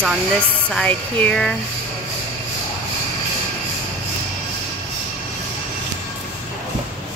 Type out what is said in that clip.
On this side here.